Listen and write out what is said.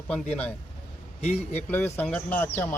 दिन आहे. ही एकलव्य संघटना अख्ख्या.